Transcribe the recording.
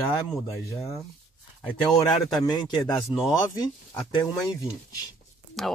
Já muda, aí já. Aí tem o horário também que é das 9 até 1h20.